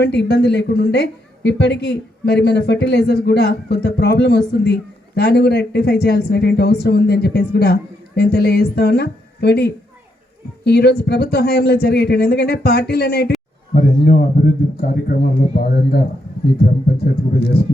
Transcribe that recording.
ఎటువంటి ఇబ్బంది లేకుండా ఉండే. ఇప్పటికీ మరి మన ఫర్టిలైజర్స్ కూడా కొంత ప్రాబ్లం వస్తుంది, దాన్ని కూడా రెక్టిఫై చేయాల్సినటువంటి అవసరం ఉంది అని చెప్పేసి కూడా నేను తెలియజేస్తా ఉన్నా. కాబట్టి ఈరోజు ప్రభుత్వ హయాంలో జరిగేటువంటి, ఎందుకంటే పార్టీలు అనేటివి మరి ఎన్నో అభివృద్ధి కార్యక్రమాల్లో భాగంగా ఈ గ్రామ పంచాయతీ కూడా చేస్తుంది.